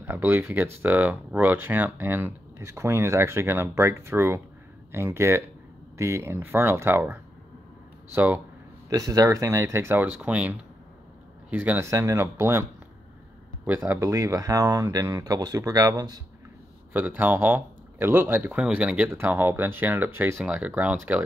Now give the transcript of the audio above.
I believe he gets the Royal Champ, and his queen is actually going to break through and get the Inferno Tower. So this is everything that he takes out with his queen. He's going to send in a blimp with, I believe, a hound and a couple super goblins for the town hall. It looked like the queen was going to get the town hall, but then she ended up chasing like a ground skelly.